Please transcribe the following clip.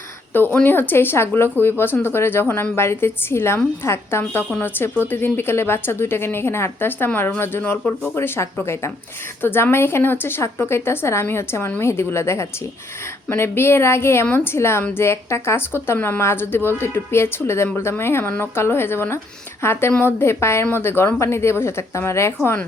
তো উনি হচ্ছে এই শাকগুলো খুবই পছন্দ করে। যখন আমি বাড়িতে ছিলাম, থাকতাম, তখন হচ্ছে প্রতিদিন বিকালে বাচ্চা দুইটাকে নিয়ে এখানে হাঁটতে আসতাম আর ওনার জন্য অল্প অল্প করে শাক টোকাইতাম। তো জামাই এখানে হচ্ছে শাক টোকাইতেছে আর আমি হচ্ছে আমার মেহেদিগুলো দেখাচ্ছি। মানে বিয়ের আগে এমন ছিলাম যে একটা কাজ করতাম না, মা যদি বলতো একটু পেঁয়াজ ছুলে দেন, বলতাম হ্যাঁ আমার নখ কালো হয়ে যাবো না, হাতের মধ্যে পায়ের মধ্যে গরম পানি দিয়ে বসে থাকতাম। আর এখন